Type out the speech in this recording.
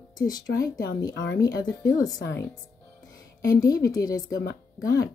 to strike down the army of the Philistines. And David did as God